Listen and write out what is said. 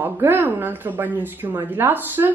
Un altro bagno schiuma di Lush.